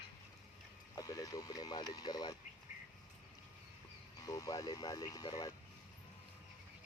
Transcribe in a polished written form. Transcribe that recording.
પેલી ટૂબની માલિશ કરવાની, ટૂબાની માલિશ કરવાની.